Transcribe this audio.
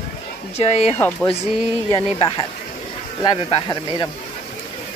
جای آب‌بازی یعنی بحر، لب بحر می‌رم.